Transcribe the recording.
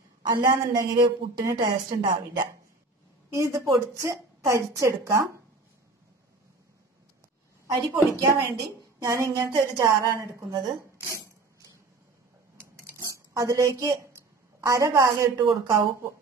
അല്ലാന്നുണ്ടെങ്കിൽ പുട്ടിന് ടേസ്റ്റ് ഉണ്ടാവില്ല. ഇനി ഇത് പൊടിച്ച് തരിച്ചെടുക്കാം. അരി പൊടിക്കാൻ വേണ്ടി ഞാൻ ഇങ്ങനത്തെ ഒരു ജാറാണ് എടുക്കുന്നത്. അതിലേക്ക് അര ഭാഗം ഇട്ട് കൊടുക്കാവൂ.